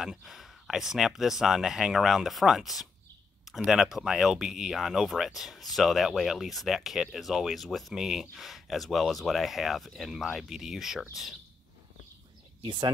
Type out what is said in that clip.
I snap this on to hang around the front, and then I put my LBE on over it. So that way at least that kit is always with me, as well as what I have in my BDU shirt.